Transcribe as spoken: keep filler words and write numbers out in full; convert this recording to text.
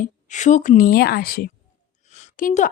সুখ নিয়ে আসে। কিন্তু।